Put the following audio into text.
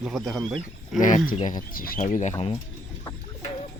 দেখান ভাই। দেখাচ্ছি দেখাচ্ছি, সবই দেখামো।